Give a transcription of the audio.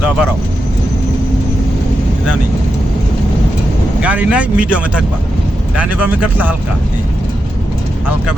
দাও বাড়াও, জানি গাড়ি নাই, মিডিয়ামে থাকবা। ডাইনে বামে কাটলে হালকা হালকা।